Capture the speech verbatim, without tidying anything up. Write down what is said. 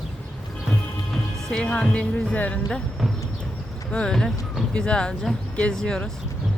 Seyhan Nehri üzerinde böyle güzelce geziyoruz.